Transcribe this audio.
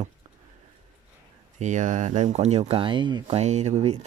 Thì đây cũng có nhiều cái quay cho quý vị.